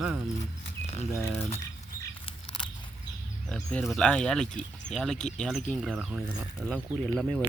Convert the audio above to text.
இந்த பேர் வரல, ஏலக்கிங்கிற ரகம். இதெல்லாம் கூறு எல்லாமே.